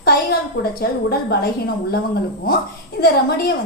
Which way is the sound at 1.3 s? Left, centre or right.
Left.